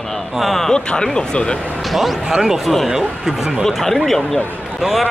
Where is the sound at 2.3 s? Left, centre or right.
Centre.